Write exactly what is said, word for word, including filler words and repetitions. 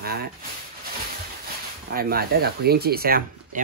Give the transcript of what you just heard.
Đấy. Rồi, mời tất cả quý anh chị xem. Em.